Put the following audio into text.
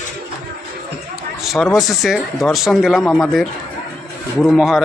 সর্বশেষে দর্শন দিলাম আমাদের গুরু মহারাজ।